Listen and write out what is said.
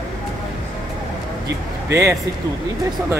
De peça e tudo. Impressionante.